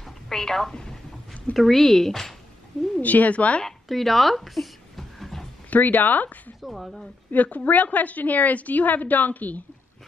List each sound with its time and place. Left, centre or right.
0.0 s a sound: centre
1.5 s speech: centre
3.0 s speech: left
3.6 s a sound: centre
5.7 s speech: left
6.6 s speech: centre
7.2 s a woman's voice: left